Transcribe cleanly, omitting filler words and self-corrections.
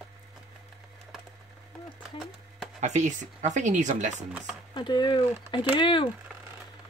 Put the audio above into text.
Okay. I think you need some lessons. I do. I do.